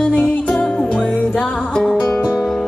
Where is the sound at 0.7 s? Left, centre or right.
Left.